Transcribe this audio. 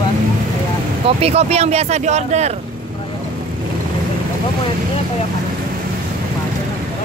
Kopi-kopi yang biasa diorder. Bapak mau yang ini atau yang mana? Apa aja lah.